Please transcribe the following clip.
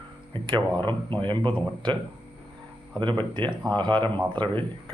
മിക്കവാറും നൊയമ്പ് നോറ്റ് അതിന് പറ്റിയ ആഹാരം മാത്രമേ.